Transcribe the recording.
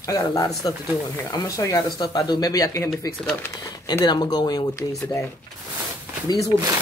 I got a lot of stuff to do in here. I'm going to show y'all the stuff I do. Maybe y'all can help me fix it up. And then I'm going to go in with these today. These will be